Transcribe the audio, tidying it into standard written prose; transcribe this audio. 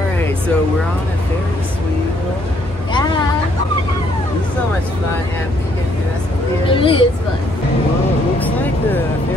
Alright, so we're on a Ferris wheel. Yeah. It's so much fun, and we can do this. It really is fun. Well, it looks like the